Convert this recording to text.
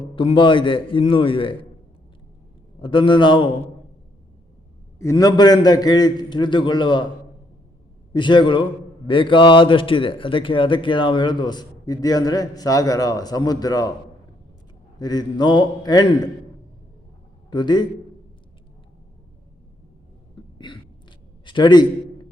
ತುಂಬ ಇದೆ, ಇನ್ನೂ ಇವೆ. ಅದನ್ನು ನಾವು ಇನ್ನೊಬ್ಬರಿಂದ ಕೇಳಿ ತಿಳಿದುಕೊಳ್ಳುವ ವಿಷಯಗಳು ಬೇಕಾದಷ್ಟಿದೆ. ಅದಕ್ಕೆ ನಾವು ಹೇಳೋದು ವಿದ್ಯೆ ಅಂದರೆ ಸಾಗರ, ಸಮುದ್ರ. There is no end to the study.